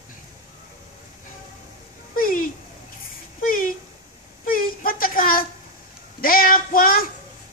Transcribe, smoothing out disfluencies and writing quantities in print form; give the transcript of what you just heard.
Qui, qui, qui, porta ccà. De acqua.